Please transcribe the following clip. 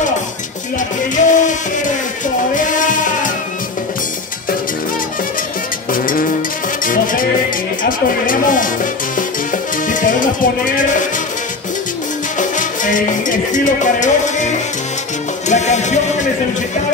La que yo quiero estudiar. No sé, Anthony Ramos, si podemos poner en estilo karaoke la canción que le solicitaba.